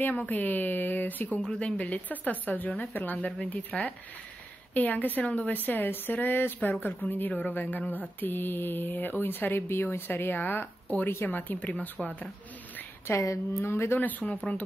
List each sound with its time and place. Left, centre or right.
0.0 s a woman's voice: left
1.4 s a woman's voice: centre
12.0 s speech: centre
13.0 s speech: left
13.9 s a woman's voice: left